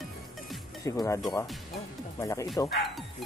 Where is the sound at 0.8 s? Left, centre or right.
Centre.